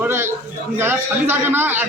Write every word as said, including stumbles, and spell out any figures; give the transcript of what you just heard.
এবারে কোনো জায়গা খালি থাকে না।